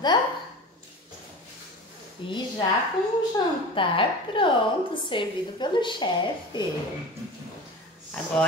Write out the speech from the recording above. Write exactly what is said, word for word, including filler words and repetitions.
E já com o jantar pronto, servido pelo chefe. Agora.